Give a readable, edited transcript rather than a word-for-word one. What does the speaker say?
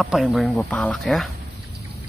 Apa yang pengen gue palak ya?